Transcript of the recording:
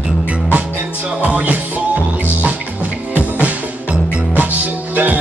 And to all you fools, sit down.